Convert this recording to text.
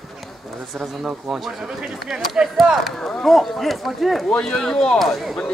Може, зразу на уклончик. Ну, есть, Вадим! Ой-ой-ой!